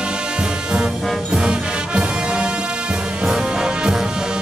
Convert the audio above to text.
(no speech)